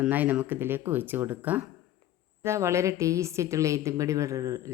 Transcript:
നന്നായി നമുക്കിതിലേക്ക് ഒഴിച്ച് കൊടുക്കാം. ഇതാ വളരെ ടേസ്റ്റി ആയിട്ടുള്ള ഈന്തിപ്പൊടി.